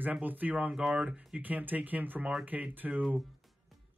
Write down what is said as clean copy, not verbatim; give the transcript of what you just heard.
Example, Theron Guard, you can't take him from arcade to